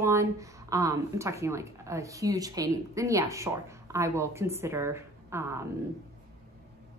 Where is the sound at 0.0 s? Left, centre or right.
Centre.